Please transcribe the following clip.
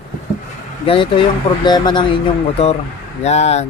Ganito yung problema ng inyong motor. Yan.